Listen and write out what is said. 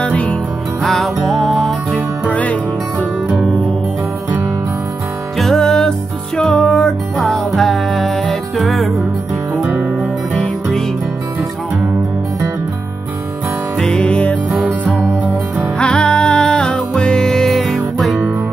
I want to praise the Lord. Just a short while after, before he reached his home, death was on the highway waiting.